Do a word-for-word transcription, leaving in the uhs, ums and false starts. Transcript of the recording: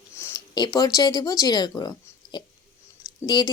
এই পর্যায়ে দেব জিরার গুঁড়ো। দিয়ে।